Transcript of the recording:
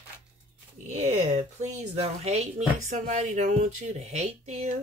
Yeah, please don't hate me. Somebody don't want you to hate them.